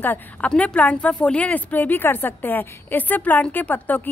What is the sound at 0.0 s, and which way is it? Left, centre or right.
Speech, left.